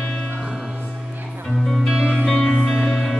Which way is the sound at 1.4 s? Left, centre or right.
Centre.